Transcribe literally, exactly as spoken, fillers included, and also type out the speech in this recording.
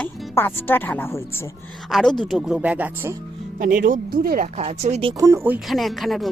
পাঁচটা ঢালা হয়েছে, আরও দুটো গ্রো ব্যাগ আছে, মানে রোদ্দুরে রাখা আছে। ওই দেখুন ওইখানে একখানা।